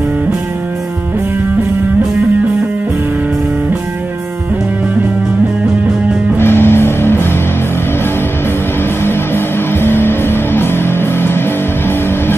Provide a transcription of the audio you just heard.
(no speech)